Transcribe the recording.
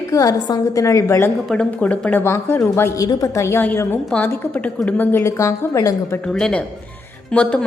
அரசாங்கத்தினால் வழங்கப்படும் கொடுப்பனவாக ரூபாய் 25,000 பாதிக்கப்பட்ட குடும்பங்களுக்காக வழங்கப்பட்டுள்ளன. மொத்தம்.